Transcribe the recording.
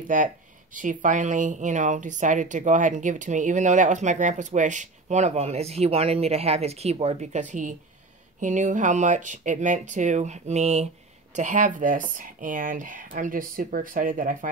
That she finally, you know, decided to go ahead and give it to me, even though that was my grandpa's wish. One of them is he wanted me to have his keyboard because he knew how much it meant to me to have this, and I'm just super excited that I